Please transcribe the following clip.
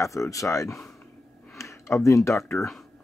Cathode side of the inductor.